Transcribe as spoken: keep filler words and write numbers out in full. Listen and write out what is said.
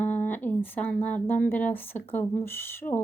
İnsanlardan biraz sıkılmış.